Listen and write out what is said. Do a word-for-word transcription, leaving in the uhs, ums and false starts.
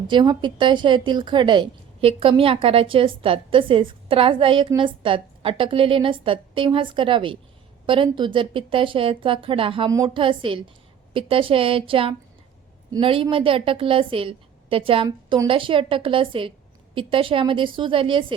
जेव्हा पित्ताशयातील खडे हे कमी आकाराचे असतात तसेच त्रासदायक नसतात, अटकलेले नसतात तेव्हाच करावे. परंतु जर पित्ताशयाचा खडा हा मोठा असेल, पित्ताशयाच्या नळीमध्ये अटकला असेल, त्याच्या तोंडाशी अटकला असेल, पित्ताशयामध्ये सूज आली असेल.